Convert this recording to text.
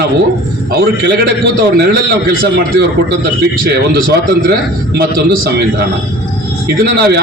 ನಾವು ಅವ್ರ ಕೆಳಗಡೆ ಕೂತು ಅವ್ರ ನೆರಳಲ್ಲಿ ನಾವು ಕೆಲಸ ಮಾಡ್ತೀವಿ. ಅವ್ರು ಕೊಟ್ಟಂತ ಭಿಕ್ಷೆ ಒಂದು ಸ್ವಾತಂತ್ರ್ಯ, ಮತ್ತೊಂದು ಸಂವಿಧಾನ. ಇದನ್ನ ನಾವು.